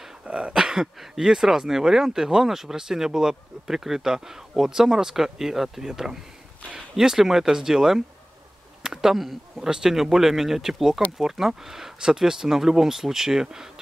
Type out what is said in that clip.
Есть разные варианты. Главное, чтобы растение было прикрыто от заморозка и от ветра. Если мы это сделаем, там растению более-менее тепло, комфортно. Соответственно, в любом случае